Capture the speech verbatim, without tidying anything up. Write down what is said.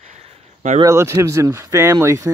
My relatives and family